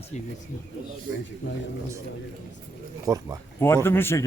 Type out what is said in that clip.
Korkma. Korkma.